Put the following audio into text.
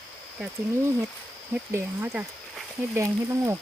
ก็สิมีเห็ดแดงเนาะจ้ะเห็ดแดงเห็ดละโงก